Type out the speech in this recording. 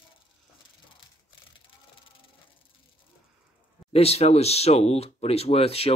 This fella's sold, but it's worth showing.